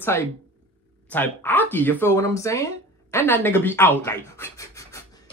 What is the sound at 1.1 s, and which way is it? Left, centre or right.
Speech, centre.